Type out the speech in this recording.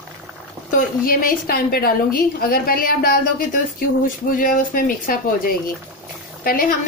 तो ये मैं इस टाइम पे डालूंगी। अगर पहले आप डाल दोगे तो इसकी खुशबू जो है उसमें मिक्सअप हो जाएगी। पहले हमने।